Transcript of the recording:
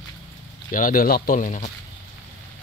เดี๋ยวเราเดินรอบต้นเลยนะครับ